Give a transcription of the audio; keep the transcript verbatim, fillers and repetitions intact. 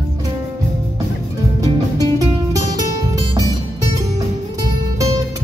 (no speech)